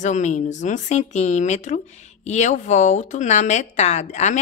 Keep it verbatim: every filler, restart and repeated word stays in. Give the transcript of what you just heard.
Ou menos um centímetro, e eu volto na metade. A